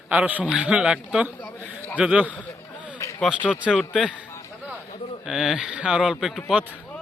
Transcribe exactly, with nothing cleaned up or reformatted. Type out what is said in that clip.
আরও সময় লাগতো, যদিও কষ্ট হচ্ছে উঠতে। আর অল্প একটু পথ।